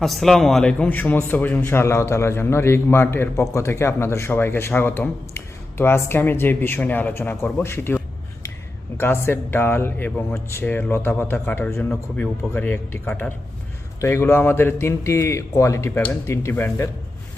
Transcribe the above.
আসসালামু আলাইকুম। সমস্ত প্রশংসা আল্লাহ তাআলার জন্য। রিগমার্ট এর পক্ষ থেকে আপনাদের সবাইকে স্বাগতম। তো আজকে আমি যে বিষয় নিয়ে আলোচনা করব সেটি গাছের ডাল এবং হচ্ছে লতাপাতা কাটার জন্য খুবই উপকারী একটি কাটার। তো এগুলো আমাদের তিনটি কোয়ালিটি পাবেন, তিনটি ব্র্যান্ডের।